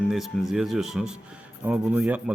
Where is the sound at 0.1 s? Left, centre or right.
Centre.